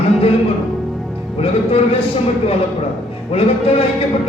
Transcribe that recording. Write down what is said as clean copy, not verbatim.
மனம் திரும்பணும். உலகத்தோடு வேஷம் விட்டு வாழக்கூடாது. உலகத்தோடு ஐக்கியப்பட்டு.